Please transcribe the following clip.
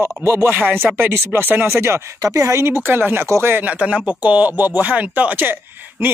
Buah-buahan sampai di sebelah sana saja. Tapi hari ini bukanlah nak korek, nak tanam pokok buah-buahan. Tak, cik. Ni.